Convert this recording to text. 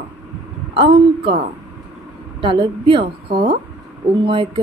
অংক। তালব্য শ। উঙয়।